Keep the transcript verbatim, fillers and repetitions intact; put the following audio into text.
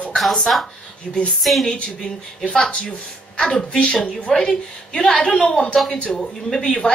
For cancer. You've been seeing it. You've been, in fact, you've had a vision. You've already, you know, I don't know who I'm talking to. You maybe you've.